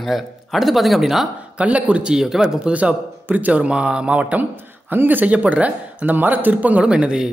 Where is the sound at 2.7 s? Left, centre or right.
Right.